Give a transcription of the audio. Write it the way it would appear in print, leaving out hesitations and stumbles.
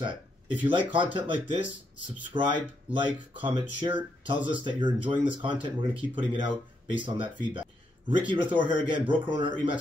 If you like content like this, subscribe, like, comment, share. It tells us that you're enjoying this content. We're going to keep putting it out based on that feedback. Ricky Rathore here again, broker owner at RE/MAX.